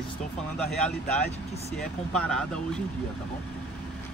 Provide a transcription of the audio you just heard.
Estou falando a realidade que se é comparada hoje em dia, tá bom?